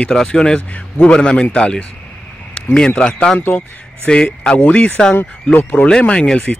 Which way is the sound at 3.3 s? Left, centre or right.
Left.